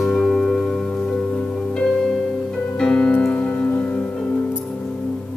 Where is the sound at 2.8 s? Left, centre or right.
Centre.